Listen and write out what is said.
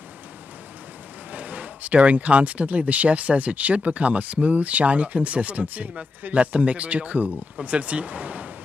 Stirring constantly, the chef says it should become a smooth, shiny consistency. Let the mixture cool. Comme celle-ci.